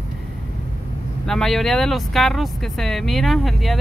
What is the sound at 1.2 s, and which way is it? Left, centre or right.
Speech, centre.